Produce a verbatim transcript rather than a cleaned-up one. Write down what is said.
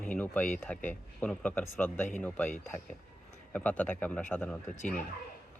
উপায়েই থাকে, কোনো প্রকার শ্রদ্ধাহীন উপায়েই থাকে। পাতাটাকে আমরা সাধারণত চিনি না।